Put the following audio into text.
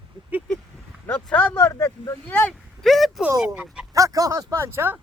No co, mordeczko, no jej, Pipuś! Tak kochasz pancia?